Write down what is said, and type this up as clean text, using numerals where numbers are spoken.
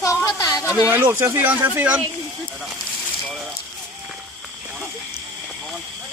ถ่ายรูป ถ่ายรูป เซลฟี่ก่อน เซลฟี่ก่อน